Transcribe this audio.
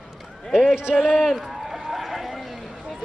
Excelent!